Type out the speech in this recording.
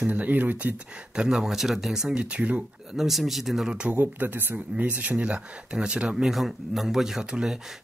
ཞུ་ནི་ལགས། ཨིན་རུང་ཏེ་ད་རེས་ནངས་པ་ང་བཅས་ར་དེང་སང་གི་དུས་ལུ་གནམ་མེད་ས་མེད་ཅིག་འདི་ནང་ལུ་འདྲོག་དགོཔ་དང་དེ་ཚུ་མེད་ཟེར་ཞུ་ནི་ལགས། ཏེ་ང་བཅས་ར་སྨན་ཁང་ནང་པ་གི་ཁ་ཐུག་ལས་